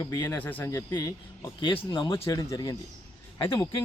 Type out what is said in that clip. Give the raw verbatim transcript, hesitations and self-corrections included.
BNSS అని చెప్పి ఒక కేసు నమోదు చేయడం జరిగింది. అయితే ముఖ్యంగా.